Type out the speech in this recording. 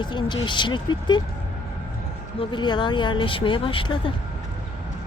İnce işçilik bitti. Mobilyalar yerleşmeye başladı.